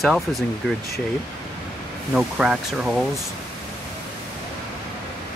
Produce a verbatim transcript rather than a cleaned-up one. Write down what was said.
Itself is in good shape. No cracks or holes.